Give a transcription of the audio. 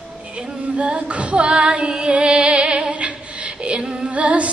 In the quiet, in the